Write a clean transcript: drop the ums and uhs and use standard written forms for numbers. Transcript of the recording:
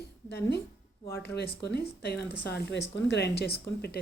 దాన్ని వాటర్ వేసుకొని తగినంత సాల్ట్ వేసుకొని గ్రైండ్ చేసుకొని పెట్టేసుకోవాలి.